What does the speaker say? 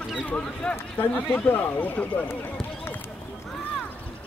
Да не туда, вот туда.